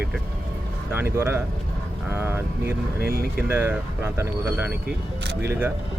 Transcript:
దాని ద్వారా నీళ్ళని కింద ప్రాంతాన్ని వదలడానికి వీలుగా.